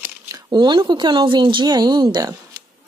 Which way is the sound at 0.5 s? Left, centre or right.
Right.